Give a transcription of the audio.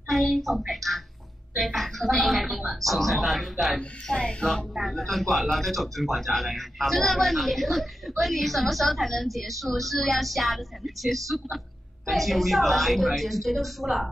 ให้ส่งสายตาด้วยกันด้วยกันดีกว่า ส่งสายตาด้วยกัน ใช่ เราจนกว่าเราจะจบจนกว่าจะอะไรนะ 就是问你什么时候才能结束？是要瞎的才能结束吗？对，谁笑了谁就结束，谁就输了。